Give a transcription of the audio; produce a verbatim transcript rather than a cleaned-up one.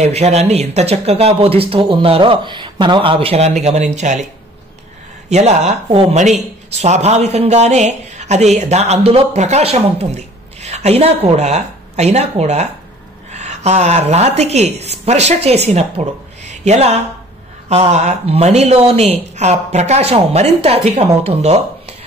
విషయాన్ని ఎంత చక్కగా బోధిస్తూ ఉన్నారో మనం ఆ విషయాన్ని గమనించాలి. ఎలా ఓ మణి స్వాభావికంగానే అది దా అందులో ప్రకాశం ఉంటుంది, అయినా కూడా అయినా కూడా ఆ రాతికి స్పర్శ చేసినప్పుడు ఎలా ఆ మణిలోని ఆ ప్రకాశం మరింత అధికమవుతుందో.